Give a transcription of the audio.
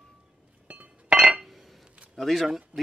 Now these